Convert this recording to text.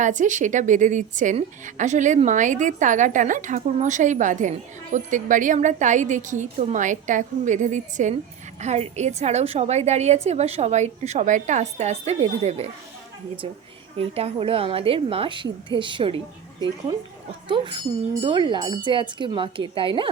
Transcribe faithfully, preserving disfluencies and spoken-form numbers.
আছে সেটা বেঁধে দিচ্ছেন। আসলে মায়েদের তাগাটা না ঠাকুরমশাই বাঁধেন, প্রত্যেকবারই আমরা তাই দেখি। তো মায়েরটা এখন বেঁধে দিচ্ছেন। আর এছাড়াও সবাই দাঁড়িয়ে আছে, এবার সবাই সবাইটা আস্তে আস্তে বেঁধে দেবে। এই যে এটা হলো আমাদের মা সিদ্ধেশ্বরী। দেখুন কত সুন্দর লাগছে আজকে মাকে, তাই না?